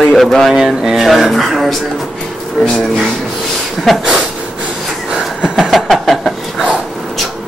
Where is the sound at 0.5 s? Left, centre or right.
Centre.